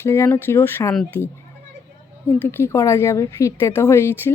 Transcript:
যেন চিরশান্তি। কিন্তু কি করা যাবে, ফিরতে তো হয়েইছিল।